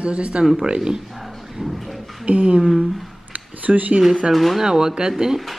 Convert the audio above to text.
Dos están por allí. Sushi de salmón, aguacate.